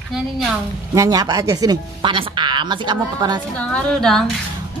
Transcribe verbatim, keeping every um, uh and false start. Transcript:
Nyanyi nyong. Nyanyi apa aja sini? Panas amat sih kamu, panas. Dang, hareudang.